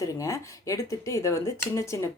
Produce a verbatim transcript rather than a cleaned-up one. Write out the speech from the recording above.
எடுத்துருங்க. எடுத்துட்டு இதை வந்து சின்ன சின்ன.